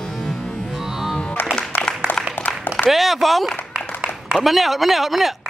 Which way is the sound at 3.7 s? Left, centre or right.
Centre.